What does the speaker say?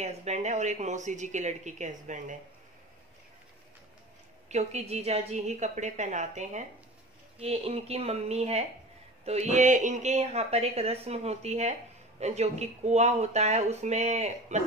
Husband है और एक मौसी जी के लड़की के हस्बैंड है, क्योंकि जीजा जी ही कपड़े पहनाते हैं। ये इनकी मम्मी है। तो ये इनके यहाँ पर एक रस्म होती है जो कि कुआं होता है, उसमें।